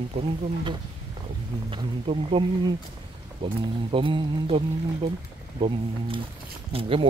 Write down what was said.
Bum bum bum bum bum bum bum bum bum bum. Cái mùi.